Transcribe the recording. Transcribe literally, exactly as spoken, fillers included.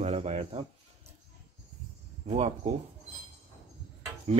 वाला वायर था वो आपको।